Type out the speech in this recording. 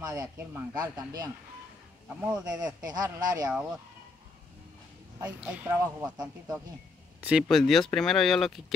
De aquel mangal también. A modo de despejar el área, vamos. Hay trabajo bastantito aquí. Sí, pues Dios primero, yo lo que